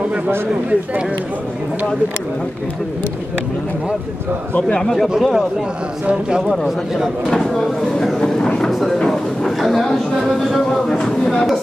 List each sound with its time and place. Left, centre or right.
5.2 s a man's voice: centre
6.0 s speech: centre
6.5 s a man's voice: centre
8.2 s vehicle: centre
8.6 s a sound: centre
8.9 s a man's voice: centre
10.9 s speech: centre